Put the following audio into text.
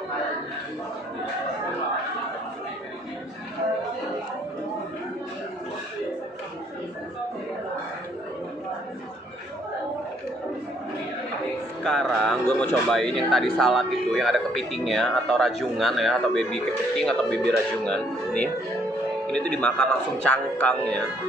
Sekarang gue mau cobain yang tadi salad itu, yang ada kepitingnya atau rajungan ya, atau baby kepiting atau baby rajungan. Ini tuh dimakan langsung cangkangnya.